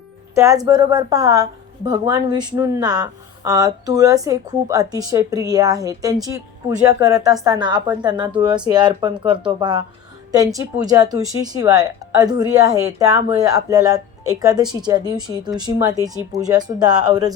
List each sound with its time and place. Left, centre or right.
0.3 s a woman's voice: centre